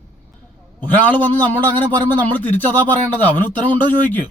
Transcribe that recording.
ഒരാൾ വന്ന് നമ്മളോട് അങ്ങനെ പറയുമ്പോൾ നമ്മൾ തിരിച്ചതാ പറയേണ്ടത്, അവന് ഉത്തരമുണ്ടോ ചോദിക്കുക.